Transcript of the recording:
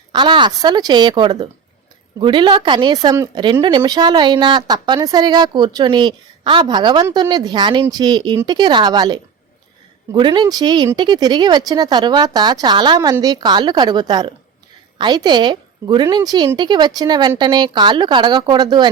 అలా అస్సలు చేయకూడదు. గుడిలో కనీసం 2 నిమిషాలు అయినా తప్పనిసరిగా కూర్చొని ఆ భగవంతుణ్ణి ధ్యానించి ఇంటికి రావాలి. గుడి నుంచి ఇంటికి తిరిగి వచ్చిన తరువాత చాలామంది కాళ్ళు కడుగుతారు. అయితే గుడి నుంచి ఇంటికి వచ్చిన వెంటనే కాళ్ళు కడగకూడదు.